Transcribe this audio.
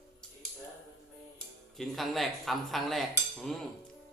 กินครั้งแรก ทำครั้งแรก